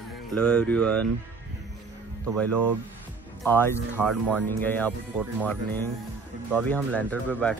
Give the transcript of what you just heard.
Hello everyone, तो भाई लोग आज थर्ड मॉर्निंग है या फोर्थ मॉर्निंग। तो अभी हम लेंटर पे बैठे।